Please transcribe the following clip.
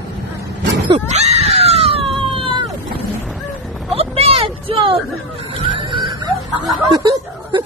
ओ।